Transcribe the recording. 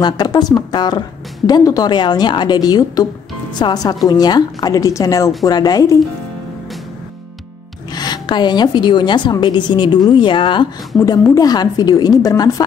Kertas mekar dan tutorialnya ada di YouTube. Salah satunya ada di channel Kura Diary. Kayaknya videonya sampai di sini dulu ya. Mudah-mudahan video ini bermanfaat.